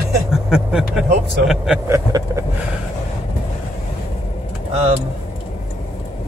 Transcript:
I hope so.